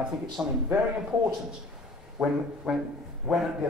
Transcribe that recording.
I think it's something very important when the